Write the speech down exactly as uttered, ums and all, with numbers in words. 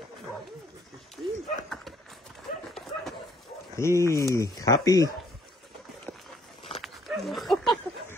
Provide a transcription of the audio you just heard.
Hey, happy.